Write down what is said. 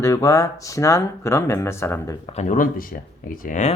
들과 친한 그런 몇몇 사람들. 약간 요런 뜻이야. 알겠지?